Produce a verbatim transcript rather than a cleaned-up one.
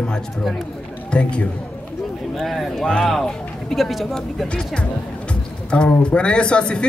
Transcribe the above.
Much, bro. Thank you. Amen. Wow. Piga picha, piga picha. Oh, Bwana Yesu asifiwe.